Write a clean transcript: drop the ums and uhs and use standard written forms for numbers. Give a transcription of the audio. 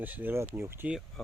Ряд не ахти.